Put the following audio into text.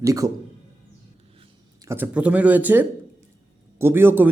লিখো। আচ্ছা, প্রথমে রয়েছে কবি ও কবি।